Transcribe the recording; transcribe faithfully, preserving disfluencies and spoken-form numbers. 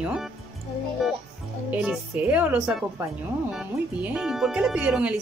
Elías. Eliseo los acompañó. Muy bien. ¿Y por qué le pidieron a Eliseo?